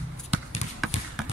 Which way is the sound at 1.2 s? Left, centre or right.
Centre.